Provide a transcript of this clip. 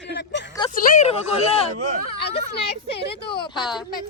कसलं हिरवं गोल? अगं, स्नॅक्स आहे रे तो 5 रुपयाचा.